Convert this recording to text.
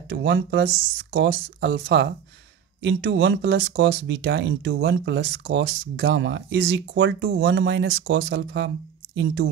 1 plus cos alpha into 1 plus cos beta into 1 plus cos gamma is equal to 1 minus cos alpha into.